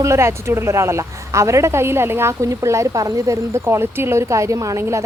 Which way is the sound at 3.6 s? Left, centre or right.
Right.